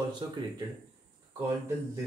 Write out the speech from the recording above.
Also created called the.